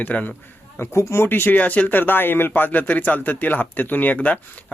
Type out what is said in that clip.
मित्रांनो. खूप मोठी शेळी असेल तर 10 ml पाजलं तरी चालतं तेल हप्त्यातून एकदा.